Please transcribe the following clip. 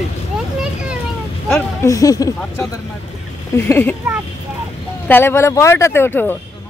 তাহলে বলো বড়টাতে ওঠো।